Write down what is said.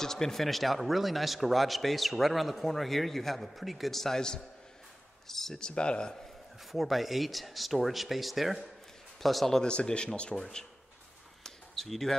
It's been finished out. A really nice garage space. Right around the corner here, you have a pretty good size. It's about a 4x8 storage space there, plus all of this additional storage. So you do have